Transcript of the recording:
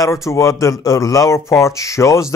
Arrow toward the lower part shows